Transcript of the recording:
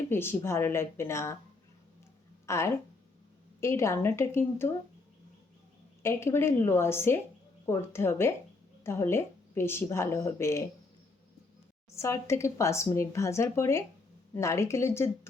বেশি ভালো লাগবে না। আর এই রান্নাটা কিন্তু একেবারে লোয়াসে করতে হবে, তাহলে বেশি ভালো হবে। 4 থেকে 5 মিনিট ভাজার পরে নারিকেলের যে